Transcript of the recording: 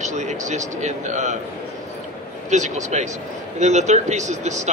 Actually exist in physical space. And then the third piece is this.